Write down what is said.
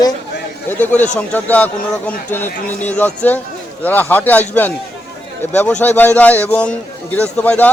এতে করে সংসারটা কোনো রকম টেনে টেনে নিয়ে যাচ্ছে। যারা হাটে আসবেন, ব্যবসায়ী ভাইরা এবং গৃহস্থ ভাইরা।